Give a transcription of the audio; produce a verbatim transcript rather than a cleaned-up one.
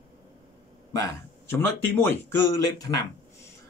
បាទ ចំណុចទីមួយ គឺលេបថ្នាំ។